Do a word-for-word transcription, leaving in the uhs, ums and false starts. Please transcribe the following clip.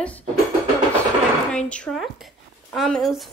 Got a snow cone truck. Um, it was.